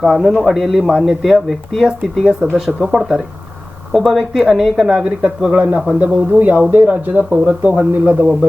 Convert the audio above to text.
ಕಾನೂನು ಅಡಿಯಲ್ಲಿ ಮಾನ್ಯತೆಯ ವ್ಯಕ್ತಿಯ ಸ್ಥಿತಿಗೆ ಸದಸ್ಯತ್ವ ಕೊಡ್ತಾರೆ. ಒಬ್ಬ ವ್ಯಕ್ತಿ ಅನೇಕ ನಾಗರಿಕತ್ವಗಳನ್ನು ಹೊಂದಬಹುದು. ಯಾವುದೇ ರಾಜ್ಯದ ಪೌರತ್ವ ಹೊಂದಿಲ್ಲದ ಒಬ್ಬ.